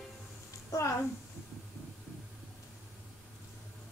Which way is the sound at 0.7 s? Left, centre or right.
Left.